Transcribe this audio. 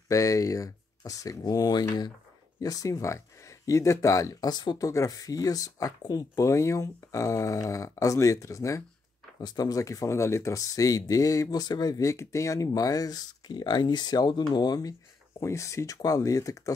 Peia, a cegonha e assim vai. E detalhe, as fotografias acompanham as letras, né? Nós estamos aqui falando da letra C e D e você vai ver que tem animais que a inicial do nome coincide com a letra que está